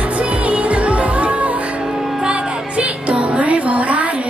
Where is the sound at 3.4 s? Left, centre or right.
Right.